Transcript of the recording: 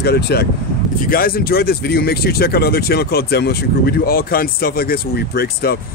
Got to check. If you guys enjoyed this video, make sure you check out our other channel called Demolition Crew. We do all kinds of stuff like this where we break stuff.